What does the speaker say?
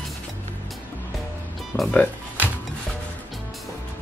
Vabbè.